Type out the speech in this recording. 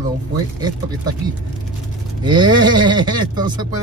Fue esto que está aquí. Esto no se puede.